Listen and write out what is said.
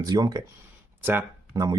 Зйомки. Це, на мою